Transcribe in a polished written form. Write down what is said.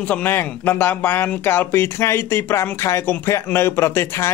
សំណាងដណ្ដើមបានកាលពីថ្ងៃទី5ខែកុម្ភៈនៅប្រទេសថៃ។